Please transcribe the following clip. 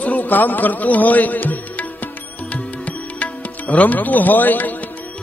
છોકરું કામ કરતું હોય, રમતું હોય.